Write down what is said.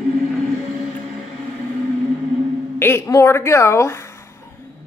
8 more to go.